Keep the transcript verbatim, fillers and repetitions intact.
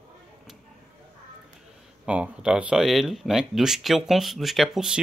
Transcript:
Ó, faltava só ele, né? Dos que eu dos que é possível.